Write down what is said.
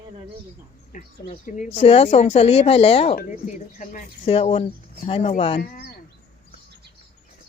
อ่ะสำหรับคลิปนี้ เสือส่งสลีปให้แล้ว ขอบคุณ FC ทุกท่านมาก เสือโอนให้เมื่อวาน ค่ะ